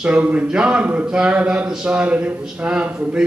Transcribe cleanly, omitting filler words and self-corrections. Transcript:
So when John retired, I decided it was time for me.